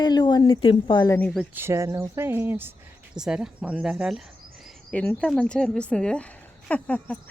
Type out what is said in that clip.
అన్నీ తెంపాలని వచ్చాను ఫ్రెండ్స్. చూసారా మందారాలు ఎంత మంచిగా అనిపిస్తుంది కదా.